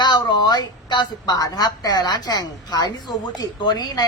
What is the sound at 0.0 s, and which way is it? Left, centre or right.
A woman's voice, left.